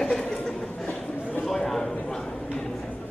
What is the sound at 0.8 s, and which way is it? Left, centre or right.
Chatter, left.